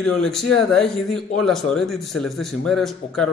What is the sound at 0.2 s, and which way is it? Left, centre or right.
A man's voice, centre.